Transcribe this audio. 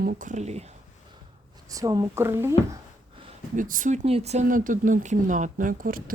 Крилі. В цьому крилі відсутні, це над однокімнатною квартирою.